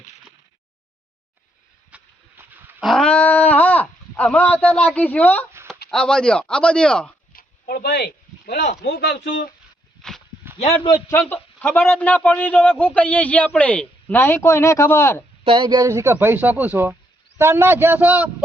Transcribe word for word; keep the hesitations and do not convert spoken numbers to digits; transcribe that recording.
હા હા, આમાં તો લાગી છે હો. આ બાજુ, આ બાજુ. પણ ભાઈ બોલો, હું કહું છું યાર, ડોછન તો ખબર જ ના પડવી જોવે શું કરીએ છીએ આપણે. નહીં કોઈને ખબર. તઈ બે શીખે ભાઈ શકું છો તના જ્યાં છો.